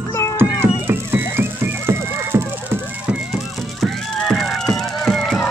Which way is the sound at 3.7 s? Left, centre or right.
Centre.